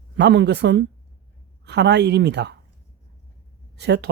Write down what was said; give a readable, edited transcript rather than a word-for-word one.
남은 것은 하나 1입니다.